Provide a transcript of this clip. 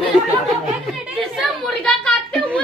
जिससे मुर्गा काटते।